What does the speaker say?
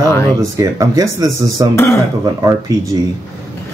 I don't know this game. I'm guessing this is some type of an RPG.